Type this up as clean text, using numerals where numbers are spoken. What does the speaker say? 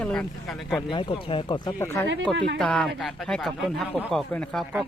อย่าลืมกดไลค์กดแชร์กด subscribe กดติดตามให้กับต้นฮักกกอกด้วยนะครับก็